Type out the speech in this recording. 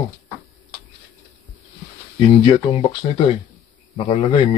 India tong box nito eh. Nakalagay.